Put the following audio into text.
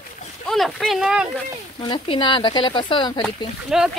Una espina anda. Una espina anda. ¿Qué le pasó, don Felipe? Lo que